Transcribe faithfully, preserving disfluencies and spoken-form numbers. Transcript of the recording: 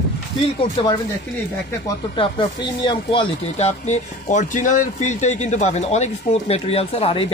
Feel করতে পারবেন actually এই ব্যাগটা কতটা আপনার প্রিমিয়াম কোয়ালিটি। এটা আপনি অরিজিনালের ফিলটাই কিন্তু পাবেন, অনেক স্মুথ মেটেরিয়ালসের। আর এই